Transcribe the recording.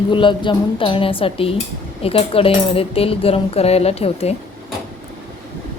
गुलाबजामुन तळण्यासाठी एका कढईमध्ये तेल गरम करायला ठेवते.